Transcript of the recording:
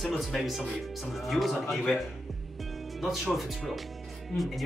Similar to maybe some of the viewers on here, where not sure if it's real. And